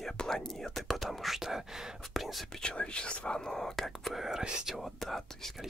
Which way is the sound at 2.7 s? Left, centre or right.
Left.